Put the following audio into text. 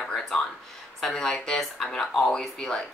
It's on. Something like this, I'm gonna always be like,